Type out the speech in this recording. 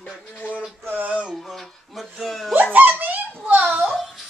Make me wanna blow my dough. What's that mean, blow?